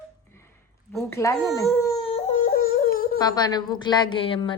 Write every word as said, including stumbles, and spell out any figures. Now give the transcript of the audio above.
ભૂખ લાગે ને પાપાને, ભૂખ લાગે એમ.